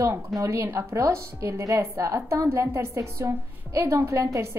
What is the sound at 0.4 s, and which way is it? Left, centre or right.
A woman's voice, right.